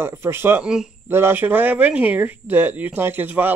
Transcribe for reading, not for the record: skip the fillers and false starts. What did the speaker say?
For something that I should have in here that you think is vital.